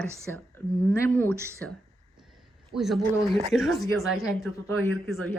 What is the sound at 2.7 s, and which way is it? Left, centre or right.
Speech, centre.